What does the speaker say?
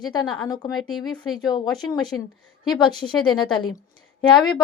विजेत्यांना अनुक्रमे TV, fridge व वॉशिंग मशीन ही बक्षिसे देण्यात आली. यावेळी.